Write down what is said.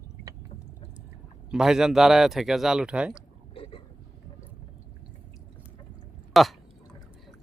ভাইজান দাঁড়ায় থেকে জাল উঠায়।